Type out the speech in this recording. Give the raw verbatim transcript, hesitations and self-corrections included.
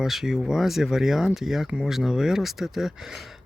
Вашій увазі варіант, як можна виростити.